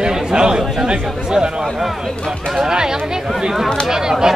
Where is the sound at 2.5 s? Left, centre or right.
Right.